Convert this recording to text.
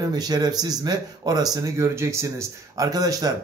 Mi, şerefsiz mi orasını göreceksiniz. Arkadaşlar.